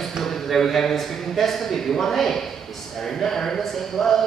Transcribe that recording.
Today we have in the speaking test BB1A. This is Arina. Arina, say hello.